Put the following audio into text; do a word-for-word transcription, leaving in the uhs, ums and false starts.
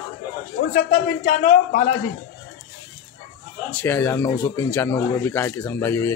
उनसत्तर पंचानवे बालाजी। छः हज़ार नौ सौ पंचानवे रुपये बिका है किसान भाई ये।